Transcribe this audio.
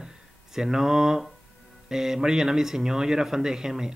Dice, no. Mario Yanami dice, no, yo era fan de EGM.